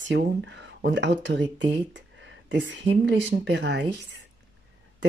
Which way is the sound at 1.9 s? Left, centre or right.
Right.